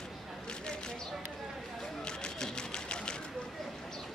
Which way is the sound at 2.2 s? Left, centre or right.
Centre.